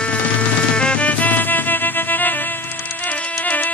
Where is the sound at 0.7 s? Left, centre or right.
Left.